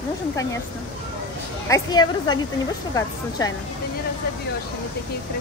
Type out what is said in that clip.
Нужен, конечно. А если я его разобью, ты не будешь ругаться случайно? Ты не разобьешь, они такие красивые.